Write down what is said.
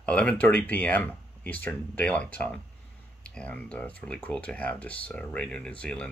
11:30 p.m. Eastern Daylight Time. And it's really cool to have this Radio New Zealand.